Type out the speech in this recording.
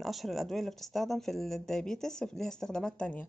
أشهر الأدوية اللي بتستخدم في ال diabetes وليها استخدامات تانية.